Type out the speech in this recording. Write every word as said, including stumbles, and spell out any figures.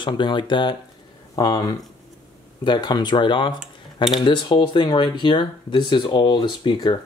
Something like that. Um, that comes right off. And then this whole thing right here, this is all the speaker.